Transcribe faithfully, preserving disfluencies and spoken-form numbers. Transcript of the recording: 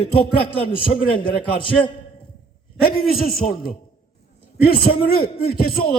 Topraklarını sömürenlere karşı hepimizin sorunu. Bir sömürü ülkesi olarak.